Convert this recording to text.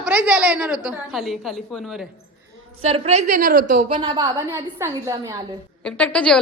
Surprise द्यायला येणार होतो. खाली खाली फोनवर आहे. सरप्राईज देणार होतो, पण बाबाने आधीच सांगितलं आम्ही आलोय. एकटा एकटा जेवला.